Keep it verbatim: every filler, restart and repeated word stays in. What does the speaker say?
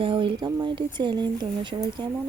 Welcome my to channel. তোমরা সবাই কেমন?